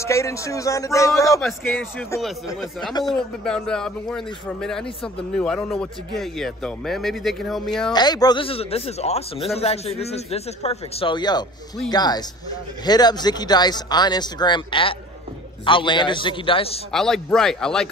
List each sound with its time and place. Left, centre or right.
0.0 s a man's voice: centre
2.9 s speech: centre
3.4 s a man's voice: centre
7.9 s a man's voice: centre
16.9 s a man's voice: centre